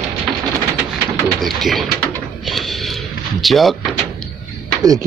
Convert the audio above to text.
तो देखिए जग एक।